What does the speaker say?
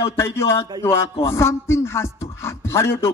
Ũteithio wa Ngai wakwa. Something has to happen. Harĩ ũndũ.